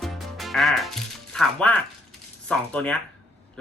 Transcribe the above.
ถามว่า 2 ตัวเนี้ย